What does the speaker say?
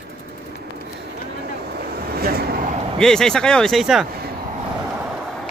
Okay, isa-isa kayo, isa-isa.